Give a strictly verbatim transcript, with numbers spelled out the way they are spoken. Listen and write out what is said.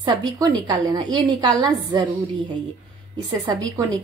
सभी को निकाल लेना, ये निकालना जरूरी है। ये इसे सभी को निकाल।